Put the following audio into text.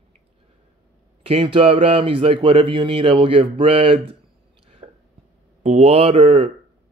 Came to Abraham, he's like, whatever you need, I will give bread, water.